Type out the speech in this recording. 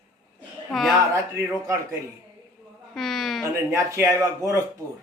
ત્યાં રાત્રિ રોકાણ કરી. અને ત્યાંથી આવ્યા ગોરખપુર.